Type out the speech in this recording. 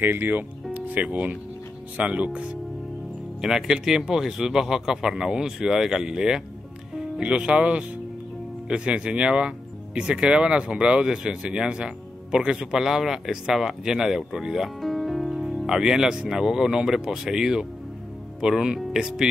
Evangelio según San Lucas. En aquel tiempo Jesús bajó a Cafarnaúm, ciudad de Galilea, y los sábados les enseñaba y se quedaban asombrados de su enseñanza, porque su palabra estaba llena de autoridad. Había en la sinagoga un hombre poseído por un espíritu.